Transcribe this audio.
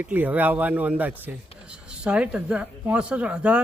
કેટલી હવે આવવાનો અંદાજ છે? 60,000, 65,000.